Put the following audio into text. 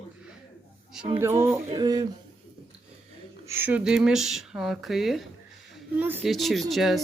Şimdi o şu demir halkayı Nasıl geçireceğiz.